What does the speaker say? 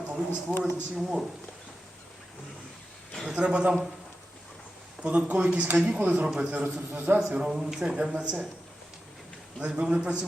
Повинні створити всі умови. Не треба там податкові якісь канікули зробити, реструктуризацію, робимо це, йдемо на це. Значить, би вони працювали.